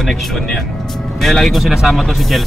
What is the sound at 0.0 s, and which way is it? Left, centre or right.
Speech, centre.